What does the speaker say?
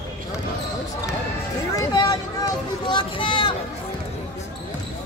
Be rebounding, girls. Be blocking out.